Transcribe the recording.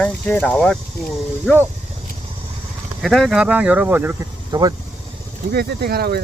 1시에 나왔고요. 배달 가방 여러분 이렇게 저번 두 개 세팅하라고.